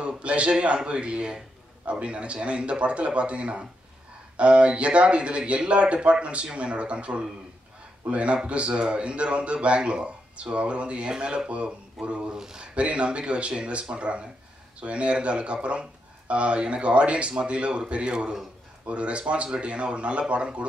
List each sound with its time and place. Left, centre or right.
0.0 s a man's voice: right
12.0 s speech: centre
12.4 s speech: centre
12.7 s a man's voice: right